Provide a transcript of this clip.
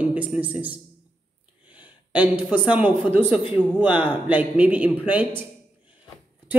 In businesses. And for those of you who are like maybe employed,